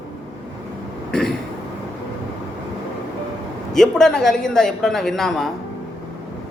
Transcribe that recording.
ఎప్పుడన్నా కలిగిందా? ఎప్పుడన్నా విన్నామా?